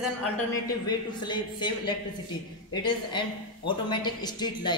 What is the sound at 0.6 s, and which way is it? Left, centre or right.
A woman's voice, centre.